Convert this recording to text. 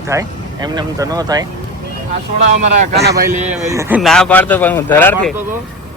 થાય એમને એમ તો ન થાય. આ સોડા અમારા કાનાભાઈ લે ભાઈ. ના પાડતો પણ હું ધરારથી. પાડતો તો.